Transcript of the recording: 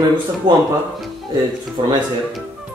Me gusta Juanpa, su forma de ser.